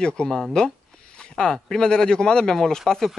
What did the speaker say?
Radiocomando. Ah, prima del radiocomando abbiamo lo spazio.